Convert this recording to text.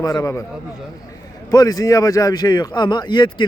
arabamı. Tabii canım. Polisin yapacağı bir şey yok ama yetkili.